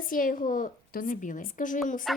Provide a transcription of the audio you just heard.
Я його То не білий. скажу йому.